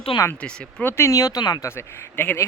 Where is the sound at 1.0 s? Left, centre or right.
Left.